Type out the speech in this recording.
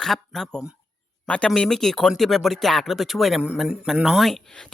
ครับนะผม มันจะมีไม่กี่คนที่ไปบริจาคหรือไปช่วยเนี่ยมันน้อย